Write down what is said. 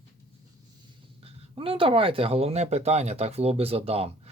Ну, давайте, головне питання, так в лоби задам.